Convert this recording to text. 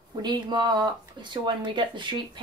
We need more so when we get the sheep.